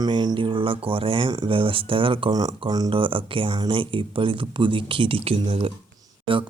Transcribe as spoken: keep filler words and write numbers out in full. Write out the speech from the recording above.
വേണ്ടിയുള്ള കുറേ വ്യവസ്ഥകൾ കൊണ്ട് ഒക്കെയാണ് ഇപ്പോൾ ഇത് പുതുക്കിയിരിക്കുന്നത്.